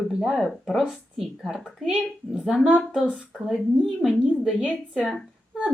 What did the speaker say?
Полюбляю прості картки, занадто складні, мені здається, не.